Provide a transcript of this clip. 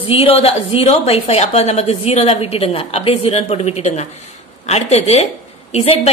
0 தான், 0 பை 5. அப்ப நமக்கு 0 தான் விட்டுடுங்க, அப்படியே 0ன்னு போட்டு விட்டுடுங்க. அடுத்தது z.